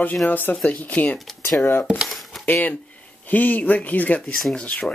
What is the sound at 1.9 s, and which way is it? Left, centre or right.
Speech, centre.